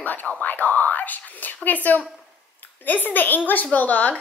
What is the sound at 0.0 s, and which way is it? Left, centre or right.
A woman's voice, left.